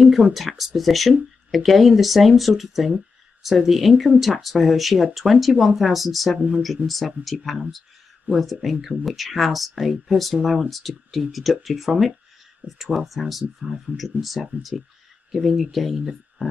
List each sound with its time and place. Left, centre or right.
0.0 s speech: centre
6.8 s speech: right
7.3 s speech: centre
8.3 s speech: right
8.6 s speech: centre